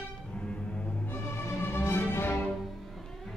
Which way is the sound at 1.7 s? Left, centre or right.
Left.